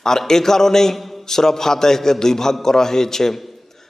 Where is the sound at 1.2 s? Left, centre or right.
Centre.